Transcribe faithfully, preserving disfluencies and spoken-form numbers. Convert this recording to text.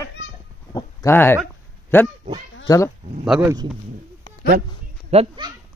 कहाँ है? चल चलो भगो, चल चल।